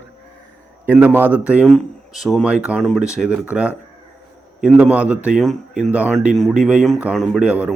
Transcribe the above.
இந்த மாதத்தையும் சுகமாய் காணும்படி செய்திருக்கிறார். இந்த மாதத்தையும் இந்த ஆண்டின் முடிவையும் காணும்படி அவர்.